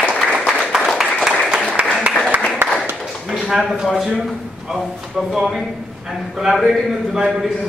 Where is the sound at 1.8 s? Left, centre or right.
Right.